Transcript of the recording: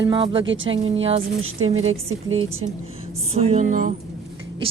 Elma abla geçen gün yazmış demir eksikliği için suyunu.